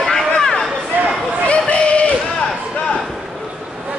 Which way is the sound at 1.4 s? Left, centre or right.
Left.